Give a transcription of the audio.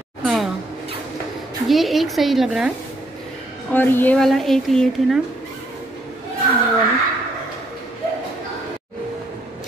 हाँ, ये एक सही लग रहा है। और ये वाला एक लिए थे ना, ये वाला।